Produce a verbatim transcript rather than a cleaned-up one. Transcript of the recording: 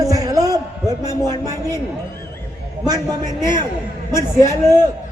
ใส่อารมณ์ เปิดมามวนมายิน มันบ่แม่นแนว มันเสียเลิก